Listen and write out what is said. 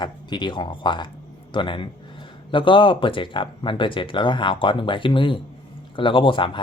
ครับ PG ของอควาตัวนั้น แล้วก็เปิด7ครับ มันเปิด7แล้วก็หาออสหนึ่งใบขึ้นมือ แล้วก็บวก3,000